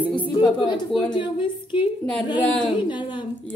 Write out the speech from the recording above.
Usipapa wa kuona. Whiskey na rum. Na rum.